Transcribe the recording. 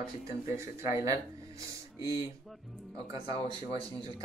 Zobaczyć ten pierwszy trailer i okazało się właśnie, że